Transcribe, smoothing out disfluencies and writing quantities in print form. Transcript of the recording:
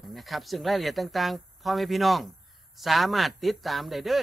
นะครับ ซึ่งรายละเอียดต่างๆ พ่อแม่พี่น้องสามารถติดตามได้เด้อ